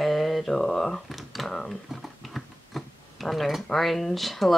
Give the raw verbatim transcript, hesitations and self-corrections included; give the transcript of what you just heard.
Red or um, I don't know, orange. Hello.